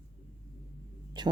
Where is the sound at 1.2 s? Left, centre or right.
Centre.